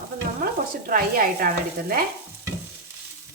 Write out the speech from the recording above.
അപ്പോൾ നമ്മൾ കുറച്ച് ഡ്രൈ ആയിട്ടാണ് എടുക്കുന്നത്.